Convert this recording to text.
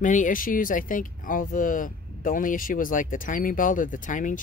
Many issues. I think the only issue was like the timing belt or the timing